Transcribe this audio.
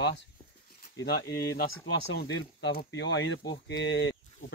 E na situação dele estava pior ainda, porque o